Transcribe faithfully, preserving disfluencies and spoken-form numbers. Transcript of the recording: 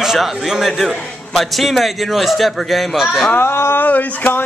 Shots. What do you want me to do? My teammate didn't really step her game up there. Oh, he's calling.